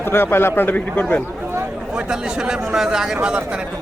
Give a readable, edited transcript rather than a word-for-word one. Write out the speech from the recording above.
কত টাকা পাইলে আপনারা বিক্রি করবেন? 45 হলে মনে হয় যে আগের বাজার একটু।